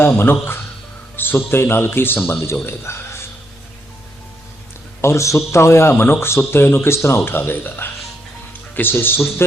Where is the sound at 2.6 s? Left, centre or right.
Left.